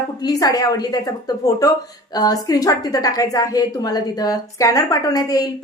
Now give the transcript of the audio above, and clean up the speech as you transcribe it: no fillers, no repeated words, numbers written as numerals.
कुठली साडी आवडली त्याचा फक्त फोटो स्क्रीनशॉट तिथं टाकायचा आहे. तुम्हाला तिथं स्कॅनर पाठवण्यात येईल.